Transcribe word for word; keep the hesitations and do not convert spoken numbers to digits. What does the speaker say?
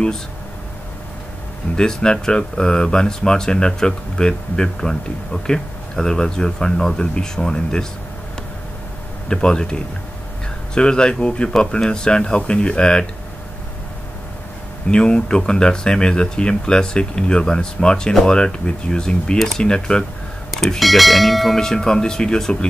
Use this network, uh, Binance Smart Chain network with B E P twenty. Okay, otherwise your fund now will be shown in this deposit area. So viewers, I hope you properly understand how can you add new token that same as Ethereum Classic in your Binance Smart Chain wallet with using B S C network. So if you get any information from this video, so please